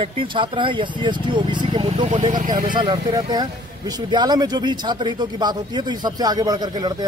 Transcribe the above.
Active छात्र हैं, SC ST OBC के मुद्दों को लेकर के हमेशा लड़ते रहते हैं। विश्वविद्यालय में जो भी छात्र हितों की बात होती है तो ये सबसे आगे बढ़ करके लड़ते हैं।